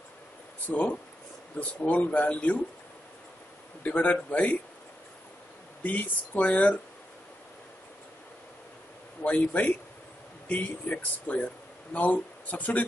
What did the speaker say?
So this whole value divided by d square y by dx square. Now substituting